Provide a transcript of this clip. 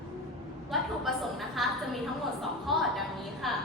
วัตถุประสงค์นะคะ จะมีทั้งหมด 2 ข้อดังนี้ค่ะ